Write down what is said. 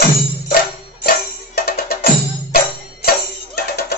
(no speech)